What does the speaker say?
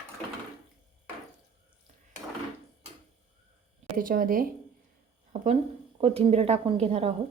त्याच्यामध्ये आपण कोथिंबीर टाकून घेणार आहोत.